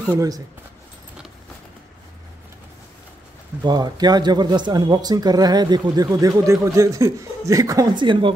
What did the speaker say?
खोलो इसे। वाह क्या ज़बरदस्त अनबॉक्सिंग कर रहा है। देखो देखो देखो देखो, ये कौन सी अनबॉक्सिंग।